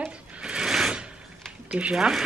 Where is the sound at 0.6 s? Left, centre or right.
Centre.